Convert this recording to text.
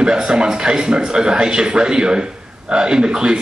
About someone's case notes over HF radio in the clear.